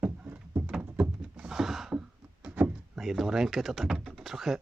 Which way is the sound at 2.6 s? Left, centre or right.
Right.